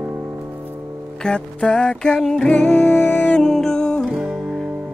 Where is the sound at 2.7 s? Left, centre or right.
Left.